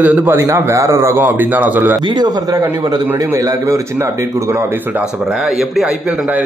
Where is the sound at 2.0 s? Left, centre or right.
Right.